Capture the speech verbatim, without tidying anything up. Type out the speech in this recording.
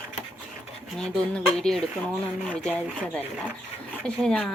ഞാൻ ഇതൊന്ന് വീഡിയോ എടുക്കണമെന്നൊന്നും വിചാരിച്ചതല്ല, പക്ഷേ ഞാൻ.